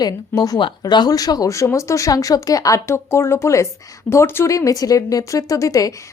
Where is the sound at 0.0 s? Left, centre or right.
Left.